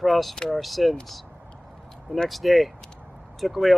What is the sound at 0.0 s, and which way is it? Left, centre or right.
Speech, centre.